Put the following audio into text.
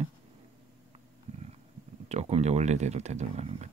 조금 이제 원래대로 되돌아가는 거죠.